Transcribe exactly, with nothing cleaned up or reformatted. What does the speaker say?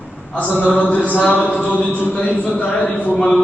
ആ സന്ദർഭത്തിൽ സഹാബത്ത് ചോദിച്ചു, കൈഫ തഅരിഫു മൽ.